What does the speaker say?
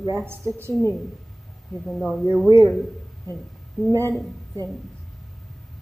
Rest that you need, even though you're weary in many things.